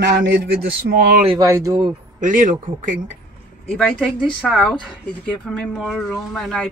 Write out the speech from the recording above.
I need with the small if I do little cooking. If I take this out, it gives me more room and I